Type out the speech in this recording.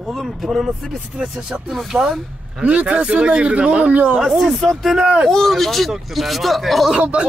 Oğlum bana nasıl bir stres yaşattınız lan? Niye ters yönden girdin oğlum ya? Lan siz soktunuz. Oğlum iki tane. Oğlum ben.